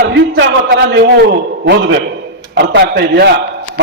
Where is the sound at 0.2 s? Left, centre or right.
Right.